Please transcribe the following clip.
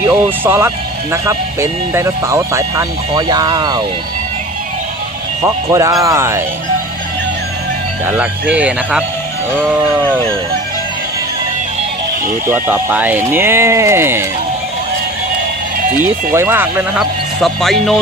โอซอรัสนะครับ เป็นไดโนเสาร์สายพันธุ์คอยาว คอกโคได จระเข้นะครับโอ้ ดูตัวต่อไปนี่ สีสวยมากเลยนะครับสไปโน